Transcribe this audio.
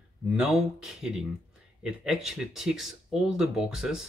No kidding. It actually ticks all the boxes.